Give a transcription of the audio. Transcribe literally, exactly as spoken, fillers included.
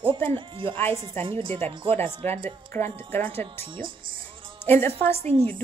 Open your eyes, it's a new day that God has granted, grant, granted to you. And the first thing you do.